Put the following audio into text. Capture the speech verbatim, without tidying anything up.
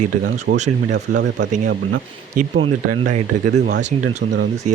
இருக்காங்க. Social media ஃபுல்லாகவே பார்த்தீங்க அப்படின்னா இப்போ வந்து ட்ரெண்ட் ஆகிட்டு இருக்குது. வாஷிங்டன் சுந்தர் வந்து.